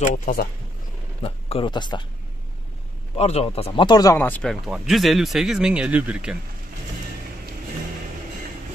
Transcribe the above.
Жогу таза. Мына көрүп атасыздар. Бар жогу таза. Мотор жагын ачып бериң, тууган. 158 051 экен.